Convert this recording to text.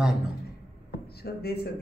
Mano. Yo de eso.